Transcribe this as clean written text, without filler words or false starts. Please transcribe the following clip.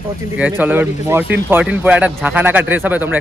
ঠিক আছে, চলো এবার মর্টিন 14 পরে একটা ঝাঁকা নাকা ড্রেস হবে, তোমরা।